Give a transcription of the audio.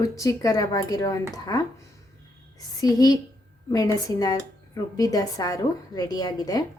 ರುಚಿಕರವಾಗಿರುವಂತಹ ಸಿಹಿ ಮೆಣಸಿನ ರುಬ್ಬಿದ ಸಾರು ರೆಡಿಯಾಗಿದೆ.